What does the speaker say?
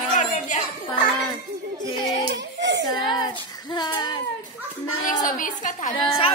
5 6 7 8 9 120 का था।